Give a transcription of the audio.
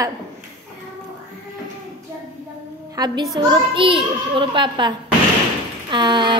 Habis huruf I, huruf apa? A,